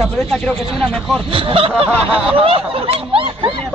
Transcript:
Pero esta creo que suena mejor.